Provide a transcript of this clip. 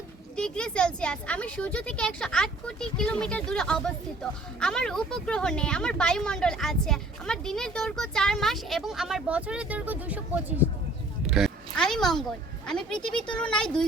Degree Celsius. আমি সূর্য থেকে 108 কোটি কিলোমিটার দূরে অবস্থিত। আমার উপগ্রহ নেই, আমার বায়ুমণ্ডল আছে। আমার দিনের দৈর্ঘ্য 4 মাস এবং আমার বছরের দৈর্ঘ্য 225 দিন। আমি মঙ্গল। আমি পৃথিবীর তুলনায় 2